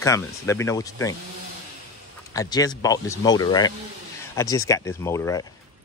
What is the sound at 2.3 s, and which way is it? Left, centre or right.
Speech, centre.